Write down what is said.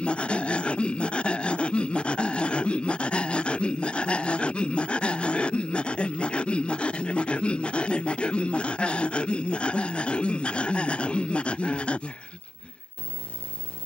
(no speech)